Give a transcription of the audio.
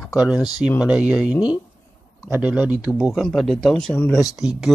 Currency Malaya ini adalah ditubuhkan pada tahun 1903.